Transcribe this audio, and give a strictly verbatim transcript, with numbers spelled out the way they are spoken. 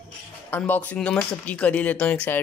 Unboxing तो मैं सबकी कर ही लेता हूँ एक साइड।